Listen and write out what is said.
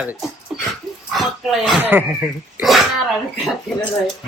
മക്കളെ.